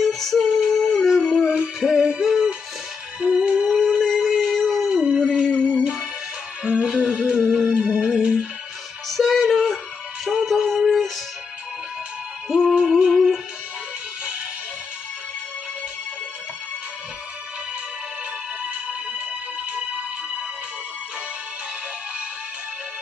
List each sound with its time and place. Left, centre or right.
0.0 s music: centre
0.6 s a sound: centre
1.3 s music: centre
3.2 s music: right
3.6 s music: centre
4.1 s a sound: centre
4.8 s dog: centre
5.5 s music: left
6.6 s music: centre
9.1 s music: centre
12.4 s music: centre
18.6 s music: centre